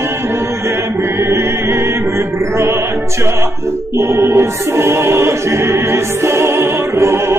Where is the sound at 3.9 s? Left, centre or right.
Right.